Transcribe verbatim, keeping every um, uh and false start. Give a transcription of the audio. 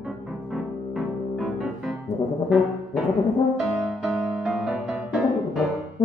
(no speech)